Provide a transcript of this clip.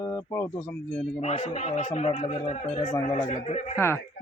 पळवतो समजा, जेणेकरून असं सम्राटला जर पैरा चांगला लागला तर.